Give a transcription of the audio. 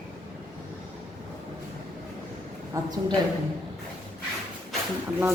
বাথরুমটা এরকম। আপনার।